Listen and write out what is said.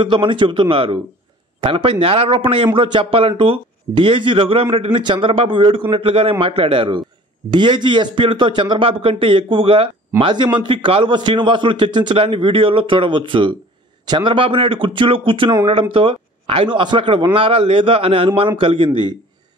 విరుద్ధమని చెబుతున్నారు. తనపై నేరారోపణ ఏమిటో చెప్పాలంటూ డీఐజీ రఘురామిరెడ్డిని చంద్రబాబు వేడుకున్నట్లుగానే మాట్లాడారు. డీఐజీ ఎస్పీలతో చంద్రబాబు కంటే ఎక్కువగా మాజీ మంత్రి కాలువ శ్రీనివాసులు చర్చించడాన్ని వీడియోలో చూడవచ్చు. చంద్రబాబు నాయుడు కుర్చీలో కూర్చుని ఉండడంతో ఆయన అసలు అక్కడ ఉన్నారా లేదా అనే అనుమానం కలిగింది.